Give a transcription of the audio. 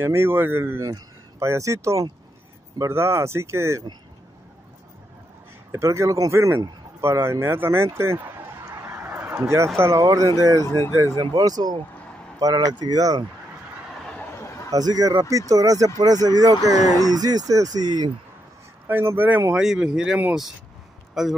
Amigo el payasito, ¿verdad? Así que espero que lo confirmen para inmediatamente. Ya está la orden de desembolso para la actividad. Así que Rapito, gracias por ese video que hiciste y ahí nos veremos, ahí iremos a disfrutar.